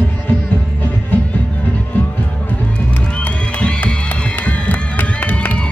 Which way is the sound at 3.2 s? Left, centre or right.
Left.